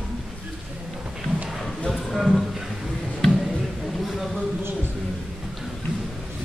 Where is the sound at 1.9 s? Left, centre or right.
Centre.